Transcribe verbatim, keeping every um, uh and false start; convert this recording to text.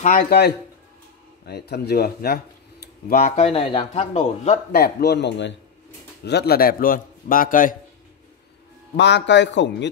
Hai cây. Đấy, thân dừa nhá. Và cây này dáng thác đổ rất đẹp luôn mọi người. Rất là đẹp luôn. Ba cây. Ba cây khủng như.